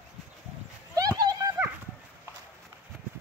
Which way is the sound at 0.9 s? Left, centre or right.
Right.